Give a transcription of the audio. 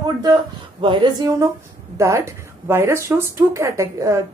About the virus, you know that virus shows two